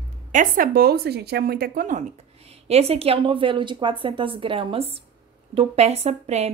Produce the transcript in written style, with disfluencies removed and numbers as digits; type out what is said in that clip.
Essa bolsa, gente, é muito econômica. Esse aqui é o novelo de 400 gramas do Persa Premium.